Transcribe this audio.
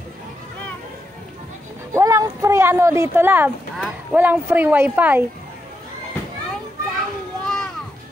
Walang free ano dito, love. Walang free wifi.